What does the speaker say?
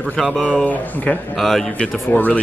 Super combo. Okay. You get the 4 really